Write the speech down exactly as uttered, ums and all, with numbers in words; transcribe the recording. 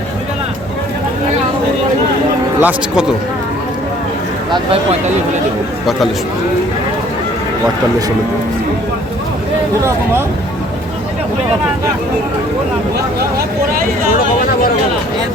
Last কত? লাখ ভাই পঁয়তাল্লিশ হলে দেবো। পঁয়তাল্লিশ, পঁয়তাল্লিশ হলে দেবো।